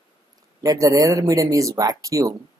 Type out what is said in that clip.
Let the rarer medium is vacuum.